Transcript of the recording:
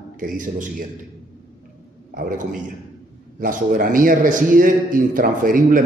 que dice lo siguiente, abre comillas: la soberanía reside intransferiblemente.